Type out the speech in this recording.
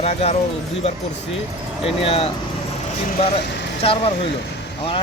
আগে আরও দুইবার করছি, এ নিয়ে তিনবার চারবার হইল। আমার।